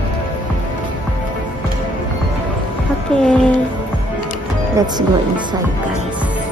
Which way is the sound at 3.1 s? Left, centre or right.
Centre.